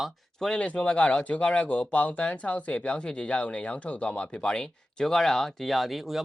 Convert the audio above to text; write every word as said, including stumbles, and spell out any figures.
Sporting Lisbon ဘက်ကတော့ Gyökeres ကိုပေါင်သန်းခြောက်ဆယ်ပြောင်းရွှေ့ကြေးရရုံနဲ့ရောင်းထုတ်သွားမှာဖြစ်ပါတယ်။ Gyökeres ဟာဒီရာသီဥရော